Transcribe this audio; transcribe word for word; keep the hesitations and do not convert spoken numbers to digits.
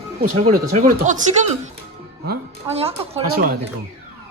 오, 잘 걸렸다, 잘 걸렸다. 어, 지금. 어? 아니, 아까 걸렸. 다시 와야 돼, 그럼.